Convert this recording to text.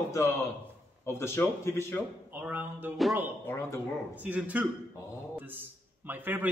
Of the show, TV show? Around the World. Around the World. Season 2. Oh. This my favorite.